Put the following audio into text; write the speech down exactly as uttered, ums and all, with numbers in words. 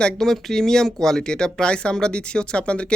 একদমই premium quality. এটা price আমরা দিচ্ছি হচ্ছে আপনাদেরকে।